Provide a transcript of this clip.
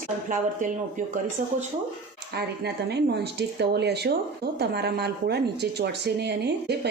Sunflower તેલનો ઉપયોગ કરી શકો છો. આ રીતના તમે નોનસ્ટિક તવો લેશો તો તમારા માલપુડા નીચે ચોટશે નહીં અને.